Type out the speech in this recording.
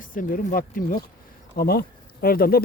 İstemiyorum. Vaktim yok. Ama aradan da.